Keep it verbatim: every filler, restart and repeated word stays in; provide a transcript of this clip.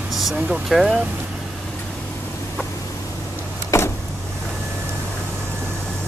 Single cab.